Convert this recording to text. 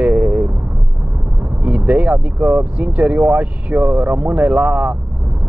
idei, adică, sincer, eu aș rămâne la